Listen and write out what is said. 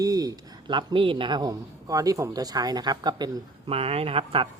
ที่รับมีดนะครับผมอุปกรณ์ที่ผมจะใช้นะครับ ก็เป็นไม้นะครับ ตัด